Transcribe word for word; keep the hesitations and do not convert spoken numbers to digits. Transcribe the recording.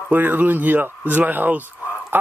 What are you doing here? This is my house.